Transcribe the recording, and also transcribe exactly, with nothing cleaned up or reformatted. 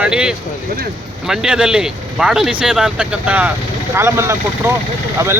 ಮಾಡಿ ಮಂಡ್ಯದಲ್ಲಿ ಬಾಡ ನಿಷೇಧ ಅಂತಕ್ಕಂಥ ಕಾಲಮನ್ನು ಕೊಟ್ಟರು. ಅವೆಲ್ಲ.